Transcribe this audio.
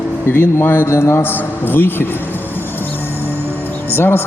І Він має для нас вихід. Зараз.